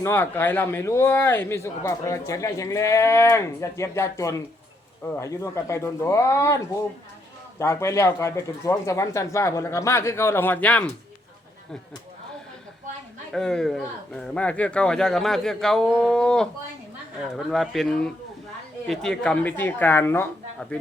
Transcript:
นอกก็ให้ร่ำให้รวย มีสุขภาพร่างกายแข็งแรงแข็งแรง อย่าเจ็บอย่าจน ให้อยู่ร่วมกันไปโดนๆ ผู้จากไปแล้วก็ไปขึ้นสรวงสวรรค์ชั้นฟ้าพุ้น แล้วก็มาคือเก่าละฮอดยาม มาคือเก่า อาจารย์ก็มาคือเก่า เพิ่นว่าเป็นพิธีกรรมพิธีการเนาะ เป็น